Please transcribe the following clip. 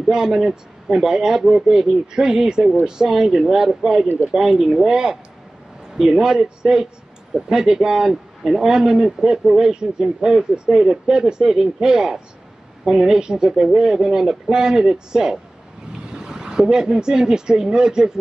Dominance and by abrogating treaties that were signed and ratified into binding law, the United States, the Pentagon, and armament corporations imposed a state of devastating chaos on the nations of the world and on the planet itself. The weapons industry merges